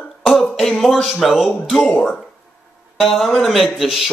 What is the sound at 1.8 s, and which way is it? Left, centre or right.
Speech, centre.